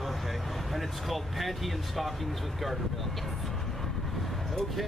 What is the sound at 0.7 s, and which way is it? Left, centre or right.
Speech, centre.